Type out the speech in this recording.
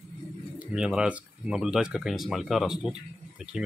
Мне нравится наблюдать, как они с малька растут такими.